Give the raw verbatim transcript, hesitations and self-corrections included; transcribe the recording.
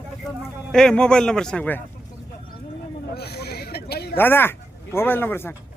ए, mobile number सांग bye. दादा, mobile number सांग.